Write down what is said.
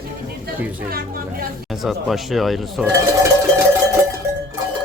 250 lira. Mezat başlıyor, hayırlısı olsun.